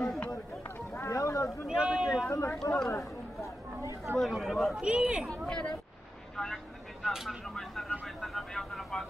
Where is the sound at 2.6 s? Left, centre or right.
Left.